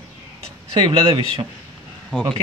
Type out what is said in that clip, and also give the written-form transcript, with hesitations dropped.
So இவ்வளோதான் விஷயம். Okay.